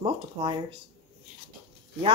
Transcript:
Multipliers.